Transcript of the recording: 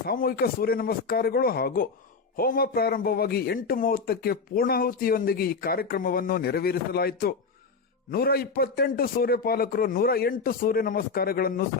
ಸಾಮೂಹಿಕ ಸೂರ್ಯ ನಮಸ್ಕಾರಗಳು ಹಾಗೂ ಹೋಮ ಪ್ರಾರಂಭವಾಗಿ 8:30ಕ್ಕೆ ಪೂರ್ಣಾಹುತಿಯೊಂದಿಗೆ ಈ ಕಾರ್ಯಕ್ರಮವನ್ನು ನೆರವೇರಿಸಲಾಯಿತು. 128 ಸೂರ್ಯಪಾಲಕರು 108 ಸೂರ್ಯ ನಮಸ್ಕಾರಗಳನ್ನು.